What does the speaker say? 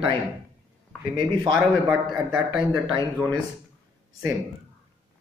Time. They may be far away, but at that time the time zone is same.